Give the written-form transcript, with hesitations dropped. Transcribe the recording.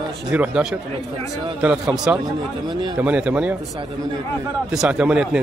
011 35 35 88 88 982. 982.